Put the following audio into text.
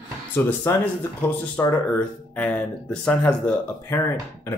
So the sun is the closest star to Earth, and the sun has an apparent